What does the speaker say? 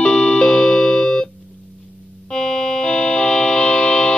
(no speech)